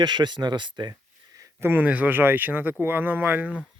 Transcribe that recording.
Щось наросте. Тому, незважаючи на таку аномальну